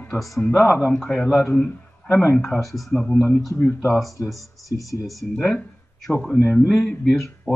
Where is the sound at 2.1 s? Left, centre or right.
Left.